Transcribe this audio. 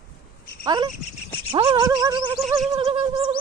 भाग ले, भागो भागो भागो भागो भागो भागो।